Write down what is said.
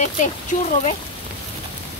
Este churro, ¿ves?